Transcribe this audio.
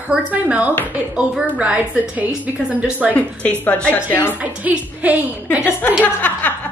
Hurts my mouth. It overrides the taste because I'm just like, taste buds shut down. I taste pain. I just taste.